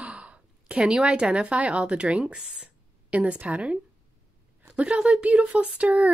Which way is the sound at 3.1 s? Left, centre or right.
Right.